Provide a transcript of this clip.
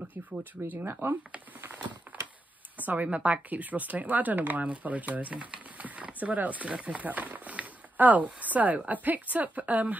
Looking forward to reading that one. Sorry, my bag keeps rustling. Well, I don't know why I'm apologising. So what else did I pick up? Oh, so I picked up